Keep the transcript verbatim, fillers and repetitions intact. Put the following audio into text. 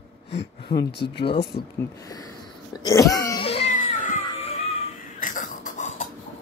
Want to draw something.